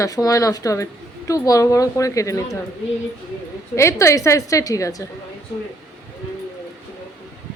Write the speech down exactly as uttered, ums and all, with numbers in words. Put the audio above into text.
সময় নষ্ট হবে, একটু বড় বড় করে কেটে নিতে হবে। এই তো এই সাইজটাই ঠিক আছে।